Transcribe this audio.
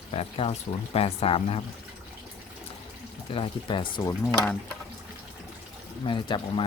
890 83 นะครับ จะได้ที่ 80 เมื่อวาน ไม่ได้จับออกมา